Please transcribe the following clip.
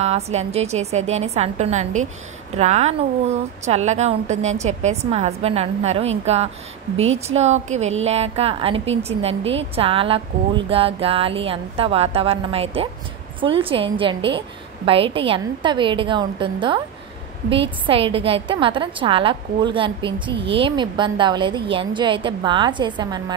అసలు ఎంజాయ్ చేసేది అనేసి అంటున్నాండి. రా నువ్వు చల్లగా ఉంటుంది అని చెప్పేసి మా హస్బెండ్ అంటున్నారు. ఇంకా బీచ్లోకి వెళ్ళాక అనిపించిందండి చాలా కూల్గా, గాలి అంతా వాతావరణం అయితే ఫుల్ చేంజ్ అండి. బయట ఎంత వేడిగా ఉంటుందో బీచ్ సైడ్గా అయితే మాత్రం చాలా కూల్గా అనిపించి ఏం ఇబ్బంది అవ్వలేదు. ఎంజాయ్ అయితే బాగా చేసామన్నమాట.